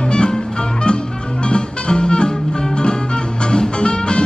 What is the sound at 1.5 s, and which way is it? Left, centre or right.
Music, left.